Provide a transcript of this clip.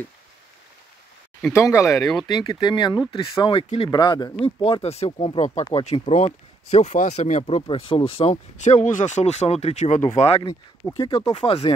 Então, galera, eu tenho que ter minha nutrição equilibrada. Não importa se eu compro um pacotinho pronto, se eu faço a minha própria solução, se eu uso a solução nutritiva do Wagner, o que que eu estou fazendo?